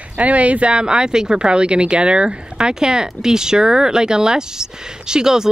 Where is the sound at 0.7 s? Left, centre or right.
Right.